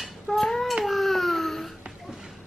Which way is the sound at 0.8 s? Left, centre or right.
Centre.